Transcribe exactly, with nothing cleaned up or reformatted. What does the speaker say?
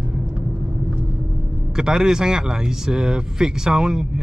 Ketara sangat lah. It's a fake sound.